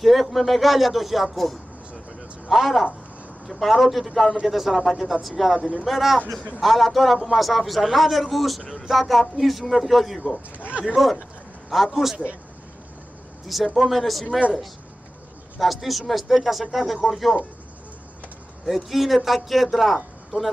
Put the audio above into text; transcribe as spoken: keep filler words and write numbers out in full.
Και έχουμε μεγάλη αντοχή ακόμη. Άρα, και παρότι ότι κάνουμε και τέσσερα πακέτα τσιγάρα την ημέρα, αλλά τώρα που μας άφησαν άνεργους, θα καπνίζουμε πιο λίγο. Λοιπόν, ακούστε, τις επόμενες ημέρες θα στήσουμε στέκια σε κάθε χωριό. Εκεί είναι τα κέντρα των